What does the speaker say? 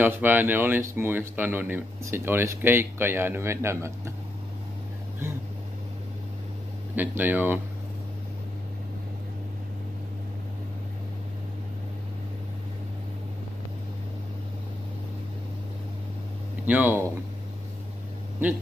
Jos mä en olisi muistanut, niin sit olisi keikka jäänyt vetämättä. Että joo. Joo. Nyt.